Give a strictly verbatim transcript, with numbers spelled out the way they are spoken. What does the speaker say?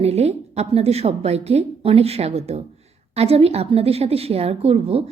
চ্যানেলে আপনাদের সবাইকে অনেক স্বাগত। আজ আমি আপনাদের সাথে শেয়ার করব।